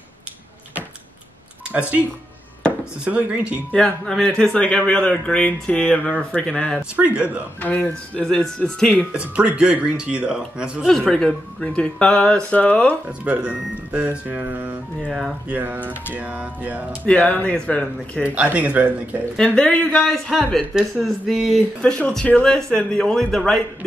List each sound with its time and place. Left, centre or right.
1.7 s speech: right
3.7 s speech: centre
7.0 s speech: right
7.6 s speech: left
8.2 s speech: centre
9.1 s speech: centre
10.9 s speech: centre
13.2 s speech: centre
15.0 s speech: centre
15.5 s speech: right
17.0 s speech: centre
18.3 s speech: right
19.3 s speech: centre
20.7 s speech: centre